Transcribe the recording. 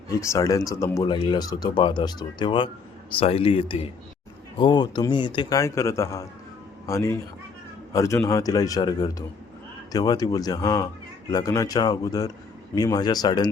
एक साड्यांचा तंबू लागलेला असतो, तो पाहत असतो. तेव्हा सायली येते. "ओ, तुम्ही इथे काय करत आहात?" आणि अर्जुन हा तिला इशारा करतो. तेव्हा ती बोलते, "हां, लग्नाच्या अगोदर मी माझ्या साड्यांचा.